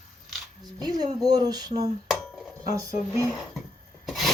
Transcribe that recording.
З білим борошном, а собі.